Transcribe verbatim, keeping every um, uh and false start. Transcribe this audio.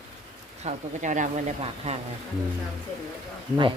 เขาตัวกระเจ้าดำไว้ในปากข้างเลย อืม ไป